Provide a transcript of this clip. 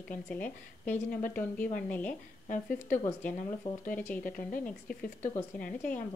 സീക്വൻസിലെ page number 21-ലെ fifth question നമ്മൾ fourth വരെ ചെയ്തിട്ടുണ്ട്. Next fifth question ആണ് ചെയ്യാൻ പോകുന്നത്.